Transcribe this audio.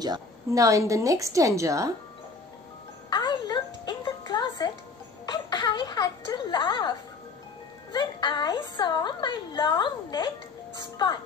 Now in the next stanza, I looked in the closet and I had to laugh when I saw my long-necked spotted.